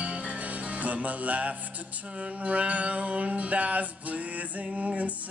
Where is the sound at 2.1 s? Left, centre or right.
Right.